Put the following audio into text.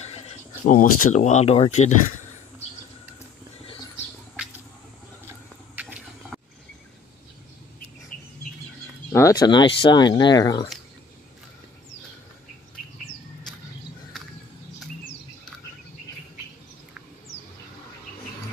Almost to the wild orchid. Oh, that's a nice sign there, huh?